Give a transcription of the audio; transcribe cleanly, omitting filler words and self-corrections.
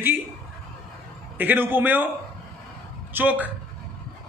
কি এখানে উপমেয় চোখ।